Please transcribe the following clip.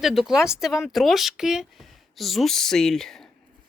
Докласти вам трошки зусиль.